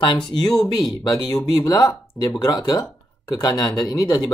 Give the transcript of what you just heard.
Times UB. Bagi UB pula, dia bergerak ke kanan. Dan ini dah.